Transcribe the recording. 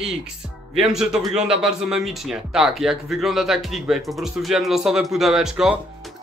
X. Wiem, że to wygląda bardzo memicznie. Tak, jak wygląda tak clickbait. Po prostu wziąłem losowe pudełeczko.